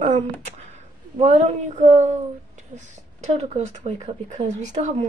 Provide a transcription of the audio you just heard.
Why don't you go just tell the girls to wake up because we still have more.